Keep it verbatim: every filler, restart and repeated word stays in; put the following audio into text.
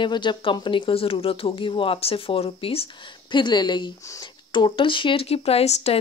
वो जब कंपनी को ज़रूरत होगी, वो आपसे फोर रुपीज़ फिर ले लेगी। टोटल शेयर की प्राइस टेन।